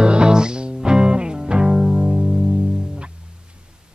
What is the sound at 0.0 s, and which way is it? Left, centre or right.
Music, right.